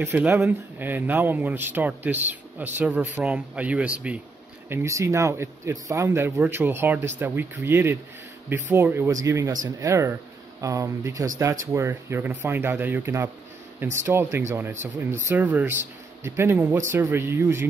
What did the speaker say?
F11, and now I'm going to start this server from a USB. And you see now it found that virtual hard disk that we created before. It was giving us an error, because that's where you're going to find out that you cannot install things on it. So in the servers, depending on what server you use, you